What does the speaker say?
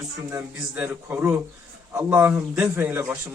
Virüsünden bizleri koru. Allah'ım def eyle başımızdan.